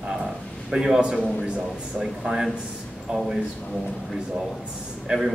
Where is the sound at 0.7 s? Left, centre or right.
Centre.